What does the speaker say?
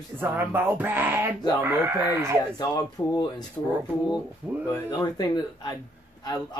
He's on a moped. He's on a moped. He's got dog pool and squirrel pool. What? But the only thing that I